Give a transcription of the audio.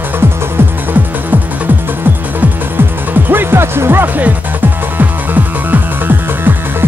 We got you rocking.